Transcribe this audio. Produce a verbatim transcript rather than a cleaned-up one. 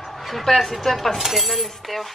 Un pedacito de pastel al Esteban.